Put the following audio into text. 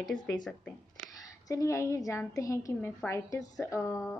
दे सकते हैं। चलिए आइए जानते हैं कि मेफाइटिस।